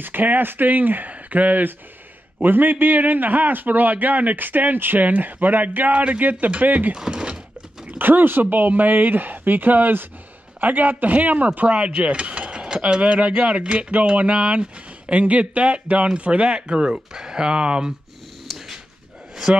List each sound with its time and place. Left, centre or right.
0.0 s a man's voice: right
7.0 s speech: centre
8.0 s a man's voice: right; by 17.9 s centre
18.5 s a sound: centre